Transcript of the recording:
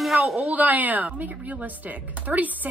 How old I am. I'll make it realistic. 36.